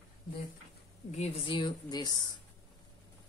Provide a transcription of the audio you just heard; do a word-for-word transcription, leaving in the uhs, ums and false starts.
That gives you this.